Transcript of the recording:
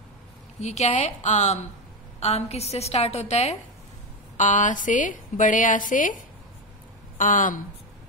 ये क्या है? आम। आम किससे स्टार्ट होता है? आ से, बड़े आ से आम।